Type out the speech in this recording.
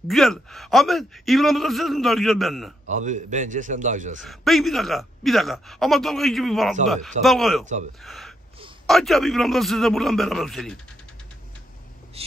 Güzel. Ahmet, İbrahim Tatlıses mi daha güzel ben mi? Abi bence sen daha güzelsin. Peki bir dakika, bir dakika. Ama dalga gibi falan. Tabii, tabii. Dalga yok. Tabii. Aç abi İbrahim Tatlıses'e buradan beraber söyleyeyim.